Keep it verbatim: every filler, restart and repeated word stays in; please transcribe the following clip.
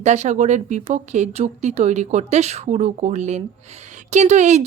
বিদ্যাসাগরের বিপক্ষে যুক্তি তৈরি করতে শুরু করলেন। কিন্তু এই।